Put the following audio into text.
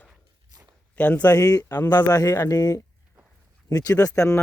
त्यांचाही अंदाज आहे आणि निश्चितच त्यांना.